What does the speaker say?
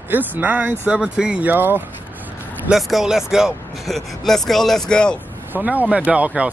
It's 9:17, y'all. Let's go, let's go. Let's go, let's go. So now I'm at Doghouse.